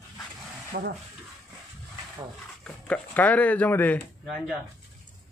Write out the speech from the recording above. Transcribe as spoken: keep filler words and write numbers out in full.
का- काय रे याच्यामध्ये? गांजा.